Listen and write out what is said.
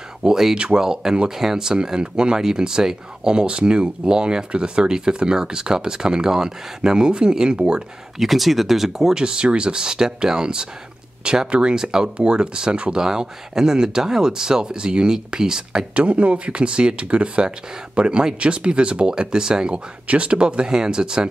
Will age well and look handsome and one might even say almost new long after the 35th America's Cup has come and gone. Now moving inboard, you can see that there's a gorgeous series of step downs, chapter rings outboard of the central dial, and then the dial itself is a unique piece. I don't know if you can see it to good effect, but it might just be visible at this angle, just above the hands at center.